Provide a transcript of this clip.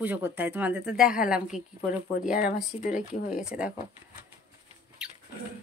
পুজো করতে হয়। তোমাদের তো দেখালাম কি কী করে করি। আর আমার সিঁদুরে কী হয়ে গেছে দেখো।